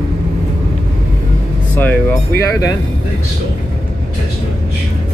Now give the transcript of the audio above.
So off we go then. Next stop, Test Match.